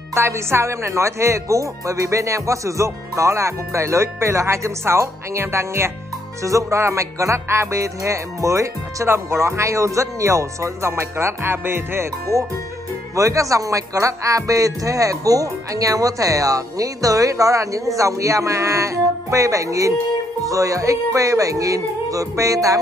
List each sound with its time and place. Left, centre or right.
0.1 s a man's voice: right